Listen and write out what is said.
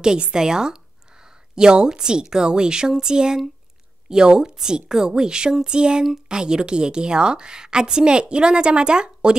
개 있어요? 有几个卫生间?有几个卫生间? 아, 이렇게 얘기해요. 아침에 일어나자마자 어디